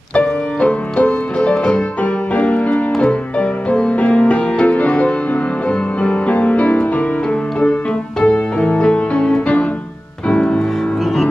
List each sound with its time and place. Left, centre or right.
0.1 s music: left
8.2 s music: left